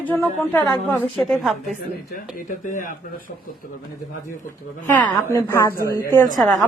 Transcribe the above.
জন্য কোনটা রাখবো আমি সেটাই ভাবতেছি। এটাতে আপনারা সব করতে পারবেন, এই যে ভাজিও করতে পারবেন। হ্যাঁ, আপনি ভাজি তেল ছাড়া।